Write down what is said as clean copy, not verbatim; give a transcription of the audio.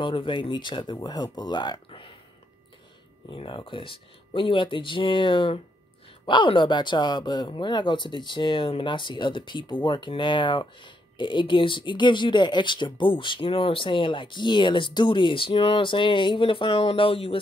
Motivating each other will help a lot. You know, because when you at the gym, well, I don't know about y'all, but when I go to the gym and I see other people working out, it gives you that extra boost, you know what I'm saying? Like, yeah, let's do this, you know what I'm saying? Even if I don't know you, it's